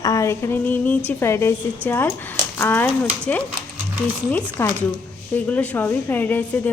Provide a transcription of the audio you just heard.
আর এখানে নিয়ে নিয়েছি ফ্রাইড রাইসের চাল আর হচ্ছে কিশমিশ, কাজু। তো এগুলো সবই ফ্রাইড রাইসে দেবো।